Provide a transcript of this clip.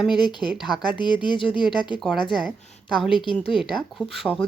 রেখে ঢাকা দিয়ে দিয়ে যদি এটাকে করা যায় তাহলে কিন্তু এটা খুব সহজ।